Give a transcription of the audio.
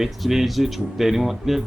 Etkileyici, çok derinlikli.